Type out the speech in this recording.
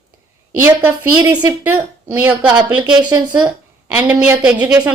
ఈ యొక్క fee receipt, మీ యొక్క అప్లికేషన్స్ అండ్ మీ యొక్క ఎడ్యుకేషన్.